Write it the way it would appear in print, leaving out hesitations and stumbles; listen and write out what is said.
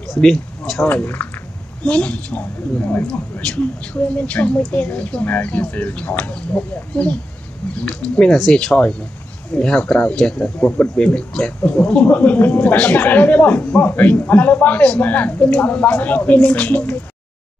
ស្ឌីឆយ មែនឈ្មោះមានឈ្មោះមួយទៀតឈ្មោះ ណែគេសេឆយ មានអាសេឆយគេហៅក្រៅចេះតែព្រោះពិតវាមិនចេះ វាមានឈ្មោះមួយ។